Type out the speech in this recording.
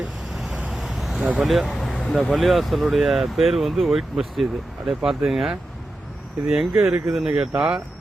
இந்த பள்ளிவாசலுடைய பேர் வந்து ஒயிட் மஸ்ஜித். அப்படியே பார்த்துங்க. இது எங்கே இருக்குதுன்னு கேட்டால்